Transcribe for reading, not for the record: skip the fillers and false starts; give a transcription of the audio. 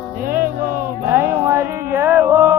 Jehovha. Nhai Mwari Jehovha.